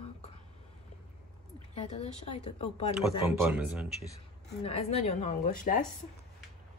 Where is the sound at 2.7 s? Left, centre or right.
Centre.